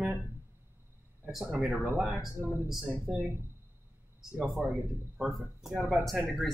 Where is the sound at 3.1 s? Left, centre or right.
Right.